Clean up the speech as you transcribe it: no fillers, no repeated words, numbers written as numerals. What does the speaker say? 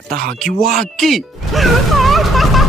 Huggy Wuggy.